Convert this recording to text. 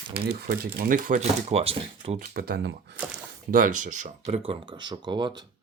У них фетики класні, тут питань нема. Далі що? Прикормка шоколад.